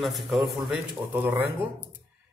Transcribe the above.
Un amplificador full range o todo rango.